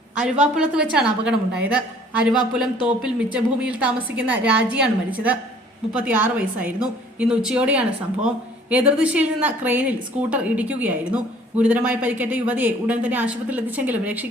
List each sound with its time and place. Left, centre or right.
0.5 s a woman's voice: centre